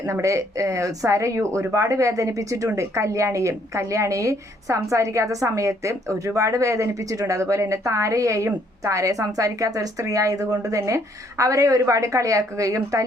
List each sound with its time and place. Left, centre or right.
0.0 s a woman's voice: right